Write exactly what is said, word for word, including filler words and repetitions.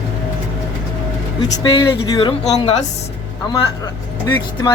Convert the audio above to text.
üç B ile gidiyorum, on gaz. Ama büyük ihtimal.